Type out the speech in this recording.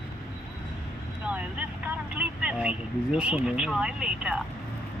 Dial is currently busy. Busy వస్తుంది. Please try later.